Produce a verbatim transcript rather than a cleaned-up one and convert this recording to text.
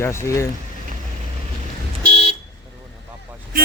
છીએ. સર્વના બાપા.